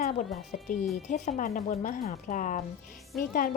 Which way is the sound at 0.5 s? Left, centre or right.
Left.